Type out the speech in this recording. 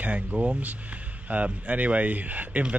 Cairngorms. Anyway, Inverness.